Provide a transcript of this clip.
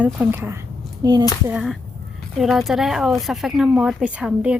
ทุกคนค่ะ นี่นะจ๊ะ เดี๋ยวเราจะได้เอา sphagnum moss ไปชำเรียบ